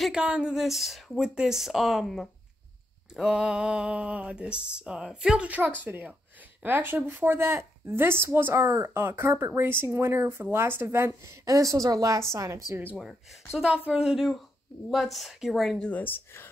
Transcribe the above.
Kick on to this with this Field of Trucks video. And actually, before that, this was our carpet racing winner for the last event, and this was our last sign-up series winner. So without further ado, let's get right into this.